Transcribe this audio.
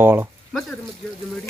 वाला। मत।